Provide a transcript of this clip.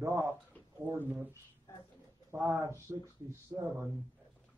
Adopt ordinance 567.